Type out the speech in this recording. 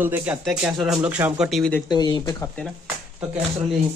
दे के आते हैं कैसरोल। हम लोग शाम को टीवी देखते हुए यहीं पे खाते हैं ना, तो कैसरोल यहीं।